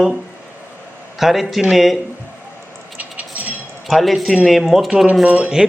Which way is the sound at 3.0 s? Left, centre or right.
Right.